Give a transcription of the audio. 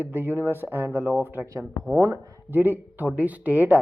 The universe and the law of attraction. ہن جیہڑی تہاڈی سٹیٹ ہے۔